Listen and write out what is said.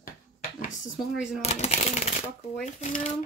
This is one reason why you're staying the fuck away from them.